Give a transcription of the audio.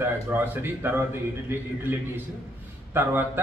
Grocery, తర్వాత utilities, తర్వాత.